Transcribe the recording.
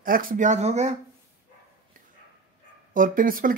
X ब्याज हो गया और प्रिंसिपल।